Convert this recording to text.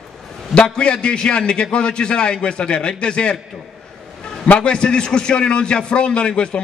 Da qui a 10 anni che cosa ci sarà in questa terra? Il deserto. Ma queste discussioni non si affrontano in questo